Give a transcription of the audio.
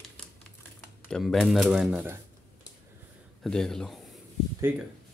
क्या बैनर वैनर है, तो देख लो, ठीक है।